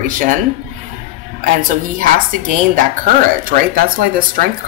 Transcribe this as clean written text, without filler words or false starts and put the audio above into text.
And so he has to gain that courage, right? That's why the Strength